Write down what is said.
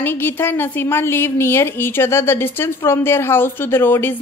Geetha and Nasima live near each other. The distance from their house to the road is